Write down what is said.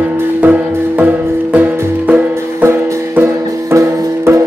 (no speech)